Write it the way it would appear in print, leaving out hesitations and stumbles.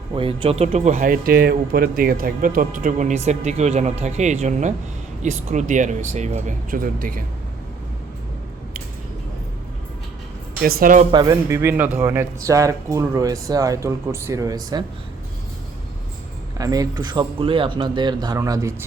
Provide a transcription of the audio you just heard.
ওই যতটুকু হাইটে উপরের দিকে থাকবে ততটুকু নিচের দিকেও যেন থাকে, এই জন্য স্ক্রু দেওয়া রয়েছে এইভাবে চতুর্দিকে। এছাড়াও পাবেন বিভিন্ন ধরনের চারকুল রয়েছে, আয়াতুল কুরসি রয়েছে। আমি একটু সবগুলোই আপনাদের ধারণা দিচ্ছি।